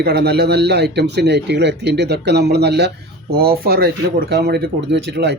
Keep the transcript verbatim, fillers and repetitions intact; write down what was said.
കട നല്ല നല്ല ഐറ്റംസ് നൈറ്റികൾ എത്തിയിട്ടുണ്ട്. ഇതൊക്കെ നമ്മൾ നല്ല ഓഫർ റേറ്റിന് കൊടുക്കാൻ വേണ്ടിയിട്ട് കൊടുത്തു വെച്ചിട്ടുള്ള.